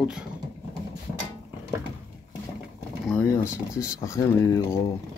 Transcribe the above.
აი ასეთი სახე მიიღო.